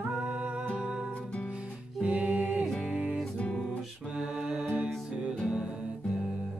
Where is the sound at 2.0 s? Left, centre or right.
Right.